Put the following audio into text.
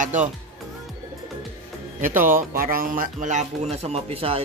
Ito, parang malabo na sa mapisa.